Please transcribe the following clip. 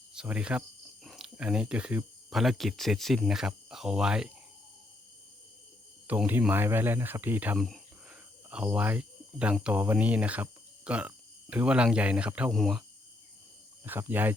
สวัสดีครับ อันนี้ก็คือภารกิจเสร็จสิ้นนะครับ เอาไว้ ตรงที่หมายไว้แล้วนะครับ ที่ทำเอาไว้ดังต่อวันนี้นะครับ ก็ถือว่ารังใหญ่นะครับ เท่าหัวนะครับย้าย